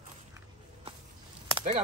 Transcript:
Venga.